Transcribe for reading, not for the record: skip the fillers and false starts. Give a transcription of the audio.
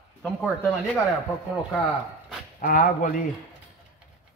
Estamos cortando ali, galera, para colocar a água ali.